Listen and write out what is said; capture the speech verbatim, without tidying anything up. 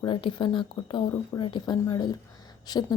ಕೂಡ ಟಿಫನ್ ಹಾಕ್ಕೊಟ್ಟು ಅವರು ಕೂಡ ಟಿಫನ್ ಮಾಡಿದ್ರು. ಅಷ್ಟೊತ್ತು.